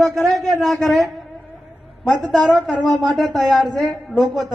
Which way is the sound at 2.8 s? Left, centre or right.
Left.